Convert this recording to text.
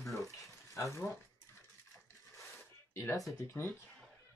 Bloc avant. Et là, c'est technique.